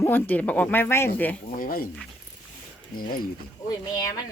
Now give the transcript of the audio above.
ม่วนติบอกออกไม่ไว้ติ ผมไว้ไว้ นี่ไว้อยู่ดิ อุ้ยแม่มัน